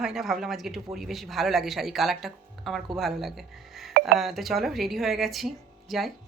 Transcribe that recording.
হয় না, ভাবলাম আজকে একটু পরি, বেশ ভালো লাগে শাড়ি কালারটা আমার খুব ভালো লাগে। তো চলো রেডি হয়ে গেছি, যাই।